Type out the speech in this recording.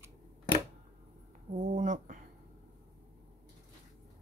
1.